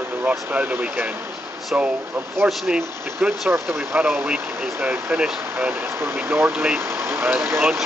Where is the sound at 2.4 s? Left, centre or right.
Centre.